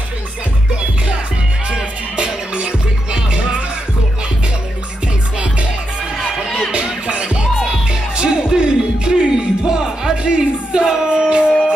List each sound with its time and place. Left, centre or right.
2.1 s music: right
7.1 s music: right
7.6 s music: right